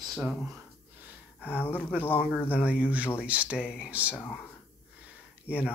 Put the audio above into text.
So a little bit longer than I usually stay. So, you know.